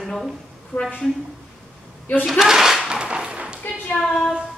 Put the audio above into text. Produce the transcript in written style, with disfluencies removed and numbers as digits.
No, correction. Yoshi, come! Good job.